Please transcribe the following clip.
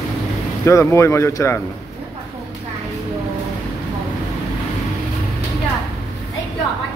យកតែមួយមកយកច្រើនមក។ បាត់កូនកាយយកមកយ៉ាអីយក។